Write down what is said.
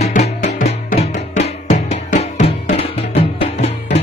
(no speech)